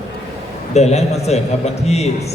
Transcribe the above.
The Land Concert ครับวันที่